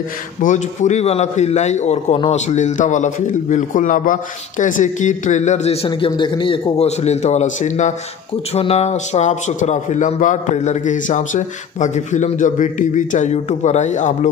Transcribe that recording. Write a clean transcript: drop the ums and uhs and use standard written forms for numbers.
भोजपुरी वाला feel I और कोनो अश्लीलता वाला फील बिल्कुल ना बा। कैसे कि ट्रेलर जैसन कि हम देखनी एको गो अश्लीलता वाला सीन ना कुछ ना, साफ सुथरा फिल्म बा ट्रेलर के हिसाब से। बाकी फिल्म जब भी टीवी चाहे यूट्यूब पर आई आप लोग।